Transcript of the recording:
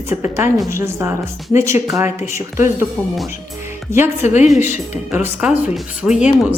Це питання вже зараз. Не чекайте, що хтось допоможе. Як це вирішити, розказую в своєму.